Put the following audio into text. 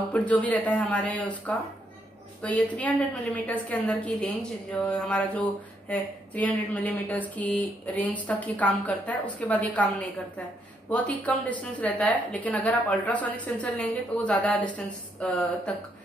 Output जो भी रहता है हमारे उसका। तो ये 300 मिलीमीटर्स के अंदर की रेंज जो हमारा जो है 300 मिलीमीटर्स की रेंज तक ही काम करता है, उसके बाद ये काम नहीं करता है। बहुत ही कम डिस्टेंस रहता है, लेकिन अगर आप अल्ट्रासोनिक सेंसर लेंगे तो वो ज़्यादा डिस्टेंस तक।